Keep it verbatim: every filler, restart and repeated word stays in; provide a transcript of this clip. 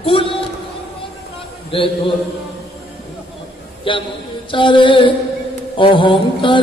কেমন চারে অহংকার।